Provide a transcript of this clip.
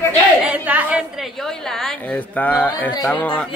Está entre yo y la Angie. Estamos.